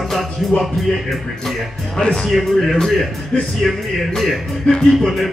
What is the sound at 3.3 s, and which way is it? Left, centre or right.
Speech, left.